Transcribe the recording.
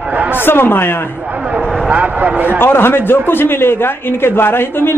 सब माया है, और हमें जो कुछ मिलेगा इनके द्वारा ही तो।